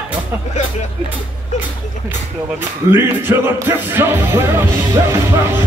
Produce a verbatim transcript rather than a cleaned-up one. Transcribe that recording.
Lead to the discipline.